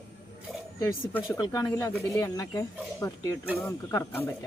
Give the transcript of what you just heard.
Jersey പശുക്കൾക്കാണെങ്കിൽ അകിടിൽ എണ്ണയൊക്കെ പുരട്ടിയിട്ടുള്ളൂ നമുക്ക് കറക്കാൻ പറ്റുക.